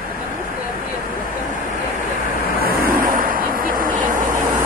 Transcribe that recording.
Потому что я приехала, потому что я и с детьми.